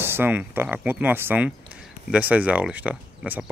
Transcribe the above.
Tá? A continuação dessas aulas, tá? Nessa